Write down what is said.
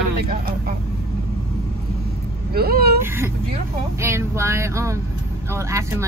Like, oh. Ooh, beautiful. And why I was asking.